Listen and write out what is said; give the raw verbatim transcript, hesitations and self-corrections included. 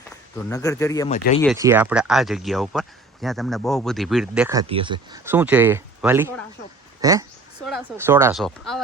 તો નગરચર્યામાં જઈએ છીએ આપણે આ જગ્યા ઉપર, જ્યાં તમને બહુ બધી ભીડ દેખાતી હશે. શું છે એ વાલી? હે? Soda shop. Soda shop.